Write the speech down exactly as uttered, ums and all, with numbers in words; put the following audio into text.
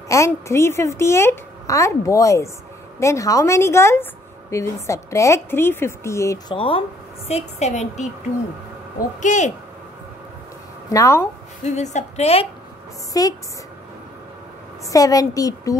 And three fifty-eight are boys. Then how many girls? We will subtract three fifty-eight from six seventy-two. Okay. Now we will subtract six seventy-two.